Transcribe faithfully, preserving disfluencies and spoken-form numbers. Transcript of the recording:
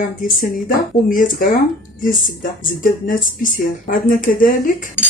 ديال السنيده ومية غرام ديال الزبدة، زبدة بنات spéciale. عندنا كذلك.